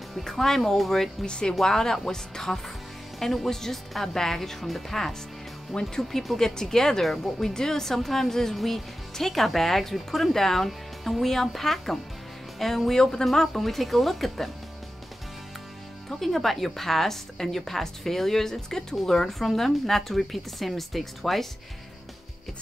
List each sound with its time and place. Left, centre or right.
0.2 s speech: centre
1.2 s speech: left; by 14.5 s centre
16.1 s speech: centre